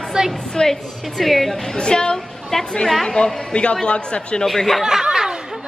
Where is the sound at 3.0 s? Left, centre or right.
Left.